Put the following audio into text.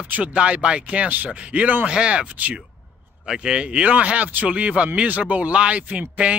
To die by cancer. You don't have to. Okay? You don't have to live a miserable life in pain.